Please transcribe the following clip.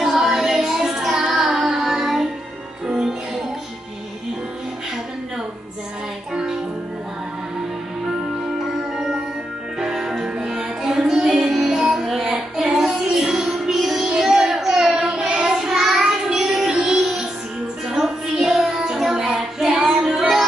Sky. Couldn't keep it in. Heaven knows I lie. Don't let them in, let them see. Be the good girl you have to be. Conceal, don't feel, don't let them know.